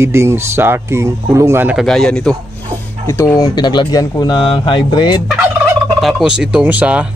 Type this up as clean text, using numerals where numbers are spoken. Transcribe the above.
Breeding sa aking kulungan na kagaya nito. Itong pinaglagyan ko ng hybrid, tapos itong sa